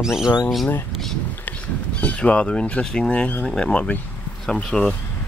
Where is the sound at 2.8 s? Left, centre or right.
Centre.